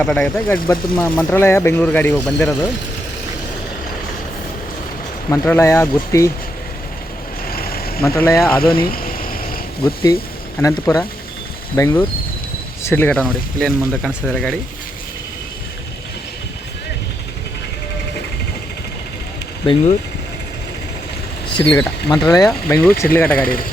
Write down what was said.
Operate ಆಗುತ್ತೆ ಗಾಡಿ. But ಮಂತ್ರಾಲಯ ಬೆಂಗಳೂರು ಗಾಡಿ ಇವಾಗ ಬಂದಿರೋದು. ಮಂತ್ರಾಲಯ ಗುತ್ತಿ, ಮಂತ್ರಾಲಯ ಆದೋನಿ, ಗುತ್ತಿ, ಅನಂತಪುರ, ಬೆಂಗಳೂರು, ಶಿಡ್ಲಘಟ್ಟ. ನೋಡಿ, ಇಲ್ಲೇನು ಮುಂದೆ ಕಾಣಿಸ್ತದೆ ಗಾಡಿ. ಬೆಂಗಳೂರು ಶಿಡ್ಲಘಟ್ಟ, ಮಂತ್ರಾಲಯ ಬೆಂಗಳೂರು ಶಿಡ್ಲಘಟ್ಟ ಗಾಡಿ ಇದು.